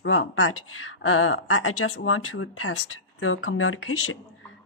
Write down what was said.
Wrong, but I just want to test the communication.